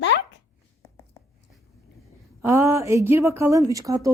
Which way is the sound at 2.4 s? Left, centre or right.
Centre.